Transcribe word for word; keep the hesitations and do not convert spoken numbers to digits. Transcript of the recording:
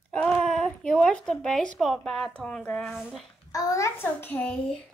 Uh, you left the baseball bat on the ground. Oh, that's okay.